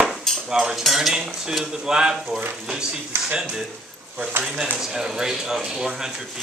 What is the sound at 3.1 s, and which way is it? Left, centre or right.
Speech, right.